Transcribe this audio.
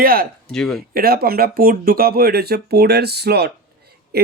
Clear? জি ভাই। এটা আমরা পোর্ট ঢুকাবো, এটা হচ্ছে পোর্টের স্লট।